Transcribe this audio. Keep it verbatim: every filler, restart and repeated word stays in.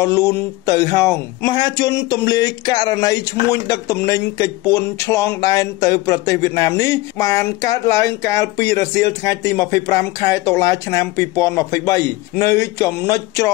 លូនទៅហោង។ មហាជនទម្លាយករណីឈ្មួញដឹកទំនិញគេចពន្ធឆ្លងដែនទៅប្រទេសវៀតណាមនេះ បានកើតឡើងកាលពីរសៀលថ្ងៃទីម្ភៃប្រាំខែតុលាឆ្នាំពីរពាន់ម្ភៃបី នៅចំណុចច្រ